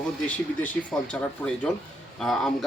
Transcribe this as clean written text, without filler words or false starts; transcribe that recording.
দেশি বিদেশি ফল চারার প্রয়োজন। আম।